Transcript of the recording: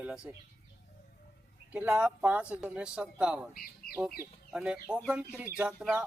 છે. કેટલા? 557. ઓકે. અને 29 જાતના.